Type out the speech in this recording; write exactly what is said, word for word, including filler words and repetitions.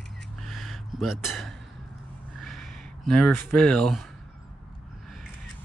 But never fail.